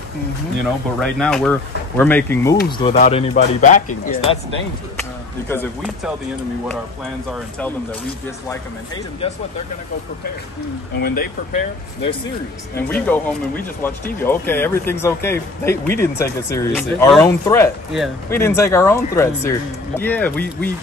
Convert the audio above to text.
You know, but right now we're making moves without anybody backing us. That's dangerous. Because if we tell the enemy what our plans are and tell them that we dislike them and hate them, guess what? They're going to go prepare. And when they prepare, they're serious. And we go home and we just watch TV. Okay, everything's okay. We didn't take it seriously. Our own threat. We didn't take our own threat seriously. Yeah, we.